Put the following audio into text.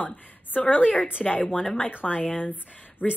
So earlier today, one of my clients